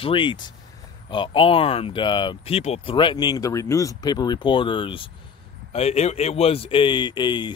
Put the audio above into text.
Street, armed, people threatening the newspaper reporters. It was a